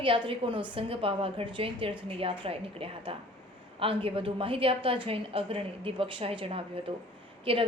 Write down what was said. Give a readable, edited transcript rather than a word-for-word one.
યાત્રિકોનો સંઘ પાવાગઢ જૈન તીર્થની યાત્રાએ નીકળ્યા હતા. આ અંગે વધુ માહિતી આપતા જૈન અગ્રણી દીપક શાહે જણાવ્યું હતું કે.